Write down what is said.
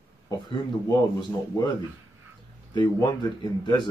Of whom the world was not worthy. They wandered in deserts.